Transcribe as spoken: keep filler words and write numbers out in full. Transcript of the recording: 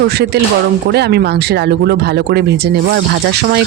সর্ষের তেল গরম করে আমি মাংসের আলুগুলো ভালো করে ভেজে নেব। আর ভাজার সময়।